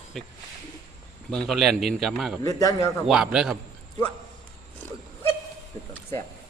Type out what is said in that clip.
เบิ่งเขาแล่นดินกลับมากับ เลือดอย่างเดียวครับ วาบเลยครับ จ้ว เป็นแบบแซ่บ